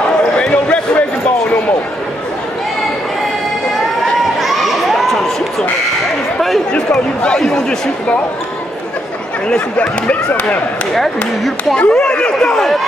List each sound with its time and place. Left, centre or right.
0.4 s basketball bounce: left
4.4 s crowd: centre
6.7 s chatter: centre
9.8 s speech: left
11.7 s speech: centre